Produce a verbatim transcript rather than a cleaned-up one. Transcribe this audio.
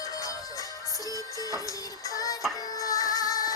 স্মৃতির পাতা।